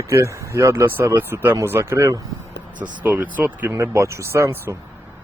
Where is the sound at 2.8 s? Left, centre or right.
Centre.